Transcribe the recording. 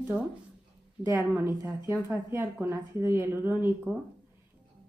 De armonización facial con ácido hialurónico.